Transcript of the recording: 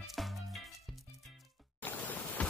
(no speech)